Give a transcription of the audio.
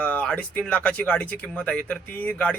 2.5-3 लाखाची गाडीची किंमत आहे, तर ती गाडी.